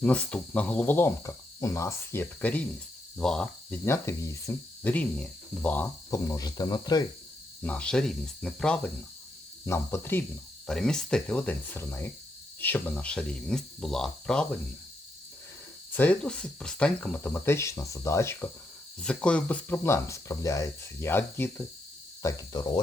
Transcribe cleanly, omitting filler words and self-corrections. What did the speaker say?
Наступна головоломка. У нас є така рівність. 2 відняти 8 дорівнює 2 помножити на 3. Наша рівність неправильна. Нам потрібно перемістити один сірник, щоб наша рівність була правильною. Це є досить простенька математична задачка, з якою без проблем справляються як діти, так і дорослі.